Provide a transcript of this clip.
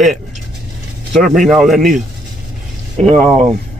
Syrup ain't all that neither.